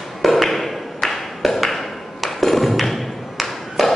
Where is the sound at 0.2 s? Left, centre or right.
Centre.